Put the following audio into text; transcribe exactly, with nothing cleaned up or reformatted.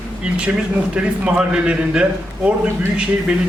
İlçemiz muhtelif mahallelerinde Ordu Büyükşehir Belediyesi.